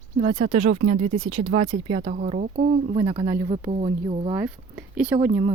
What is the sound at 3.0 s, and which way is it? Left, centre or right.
Speech, centre.